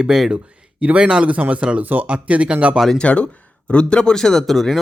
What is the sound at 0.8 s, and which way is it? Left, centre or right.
Speech, right.